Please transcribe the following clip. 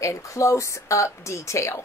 And close-up detail.